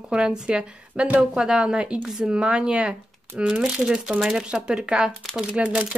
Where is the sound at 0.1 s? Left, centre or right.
Right.